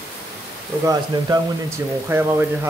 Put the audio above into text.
थ' गाइस, नोंथांमोननिथिं अखाया माबायदि?